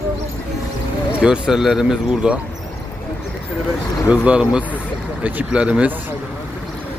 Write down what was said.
Görsellerimiz burada. Kızlarımız, ekiplerimiz.